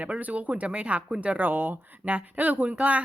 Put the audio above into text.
ป้ารู้สึกว่าคุณจะไม่ทักคุณจะรอนะถ้าเกิดคุณกล้า